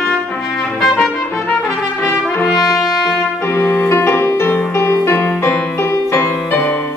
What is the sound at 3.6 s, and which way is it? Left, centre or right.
Music, left.